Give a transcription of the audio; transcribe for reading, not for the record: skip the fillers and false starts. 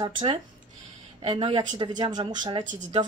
Oczy. No jak się dowiedziałam, że muszę lecieć do